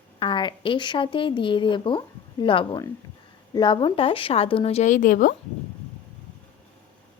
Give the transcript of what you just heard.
আর এর সাথেই দিয়ে দেব লবণ। লবণটা স্বাদ অনুযায়ী দেব।